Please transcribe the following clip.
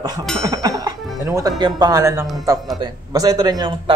Nalimutan ko yung pangalan ng top na to eh. Basta ito rin yung top.